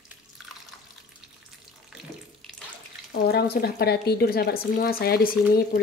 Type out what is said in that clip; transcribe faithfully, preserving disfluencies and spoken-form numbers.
Orang sudah pada tidur sahabat semua, saya di sini pulang.